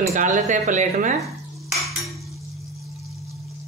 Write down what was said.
निकाल लेते हैं प्लेट में।